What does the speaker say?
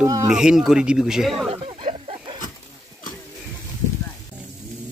Mihin kuri dibi koise.